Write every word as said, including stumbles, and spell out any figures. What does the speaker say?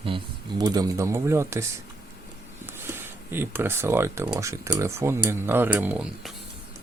Будемо домовлятись. І присилайте ваші телефони на ремонт.